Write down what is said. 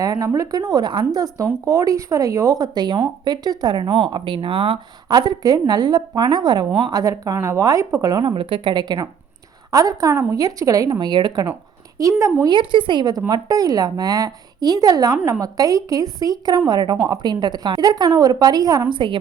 நம்மளுக்குன்னு ஒரு அந்தஸ்தும் கோடீஸ்வர யோகத்தையும் பெற்றுத்தரணும் அப்படின்னா அதற்கு நல்ல பண வரவும் அதற்கான வாய்ப்புகளும் நம்மளுக்கு கிடைக்கணும். அதற்கான முயற்சிகளை நம்ம எடுக்கணும். இந்த முயற்சி செய்வது மட்டும் இல்லாமல் இதெல்லாம் நம்ம கைக்கு சீக்கிரம் வரணும் அப்படின்றதுக்கான இதற்கான ஒரு பரிகாரம் செய்ய.